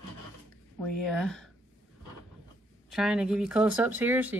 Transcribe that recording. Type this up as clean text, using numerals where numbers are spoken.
We trying to give you close-ups here so